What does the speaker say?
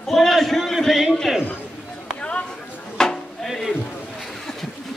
Får jag 20 för hinken? Ja. Hej.